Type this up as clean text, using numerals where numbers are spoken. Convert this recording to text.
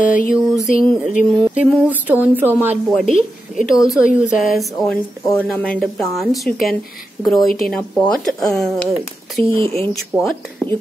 Using remove stone from our body. It also used as ornamental plants. You can grow it in a pot, 3-inch pot. You